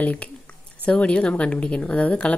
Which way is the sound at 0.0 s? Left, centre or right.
Left.